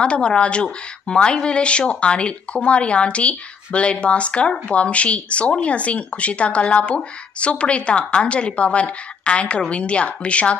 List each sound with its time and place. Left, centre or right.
0.0 s speech: left